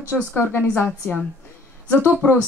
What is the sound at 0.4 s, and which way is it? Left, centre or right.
Speech, left.